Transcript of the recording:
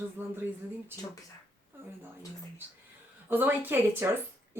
Hızlandıra izlediğim için. Çok güzel. Öyle daha iyi. Çok severim. O zaman ikiye geçiyoruz.